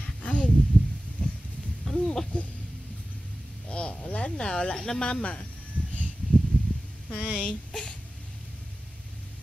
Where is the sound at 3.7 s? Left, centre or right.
Left.